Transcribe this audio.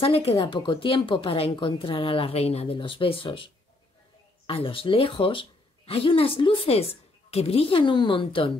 Le queda poco tiempo para encontrar a la reina de los besos. A los lejos hay unas luces que brillan un montón.